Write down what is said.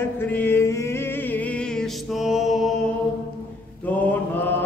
Χριστό, τον.